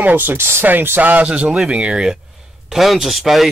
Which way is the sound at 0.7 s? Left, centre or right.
Right.